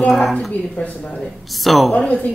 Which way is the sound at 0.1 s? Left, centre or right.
Centre.